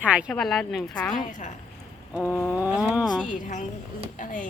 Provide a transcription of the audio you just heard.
ถ่ายแค่วันละหนึ่งครั้ง ใช่ค่ะ อ๋อ ทั้งฉี่ทั้งอึอะไร